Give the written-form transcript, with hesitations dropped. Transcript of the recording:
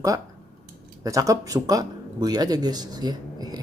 Udah cakep, suka, beli aja guys ya.